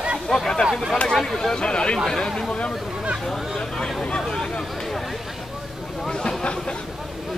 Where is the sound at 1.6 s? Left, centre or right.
Left.